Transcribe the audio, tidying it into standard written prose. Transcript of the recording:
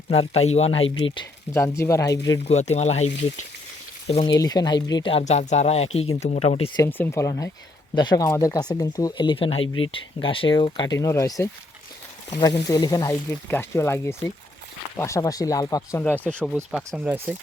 আপনার Taiwan hybrid, Zanzibar hybrid, Guatemala hybrid এবং elephant hybrid আর যারা একই কিন্তু মোটামুটি সেম সেম ফলন হয়। দর্শক, আমাদের কাছে কিন্তু এলিফ্যান্ট হাইব্রিড গাছেও কাটিংও রয়েছে। আমরা কিন্তু এলিফ্যান্ট হাইব্রিড গাছটিও লাগিয়েছি। পাশাপাশি লাল পাকচন রয়েছে, সবুজ পাকচন রয়েছে।